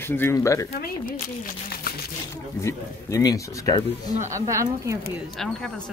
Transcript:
Even better. How many views do you even have? You mean subscribers? No, but I'm looking at views. I don't care about.